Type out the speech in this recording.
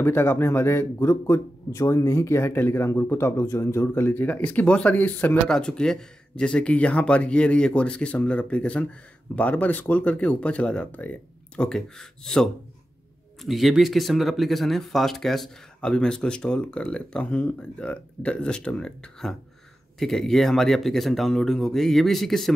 अभी तक आपने हमारे ग्रुप को ज्वाइन नहीं किया है, टेलीग्राम ग्रुप को, तो आप लोग ज्वाइन जरूर कर लीजिएगा। इसकी बहुत सारी सिमिलर आ चुकी है, जैसे कि यहाँ पर ये रही एक और इसकी सिमिलर एप्लीकेशन। बार बार स्क्रॉल करके ऊपर चला जाता है ये। ओके, सो ये भी इसकी सिमिलर एप्लीकेशन है, फास्ट कैश। अभी मैं इसको इंस्टॉल कर लेता हूँ, just a minute. हाँ ठीक है, ये हमारी एप्लीकेशन डाउनलोडिंग हो गई। ये भी इसी के।